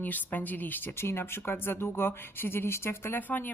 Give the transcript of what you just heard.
Niż spędziliście. Czyli na przykład za długo siedzieliście w telefonie.